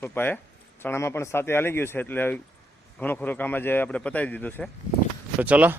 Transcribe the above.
પપ્પાએ ચણામાં પણ સાથે હાલી ગયું છે, એટલે ઘણું ખરું કામ આજે આપણે પતાવી દીધું છે. તો ચલો.